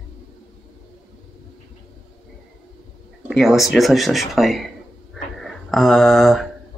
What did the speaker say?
Yeah, let's just play.